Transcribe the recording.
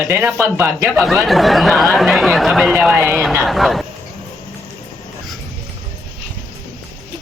બધાના પગ ભાગ્ય ભગવાન, મારા નહીં ખબર લેવા એના.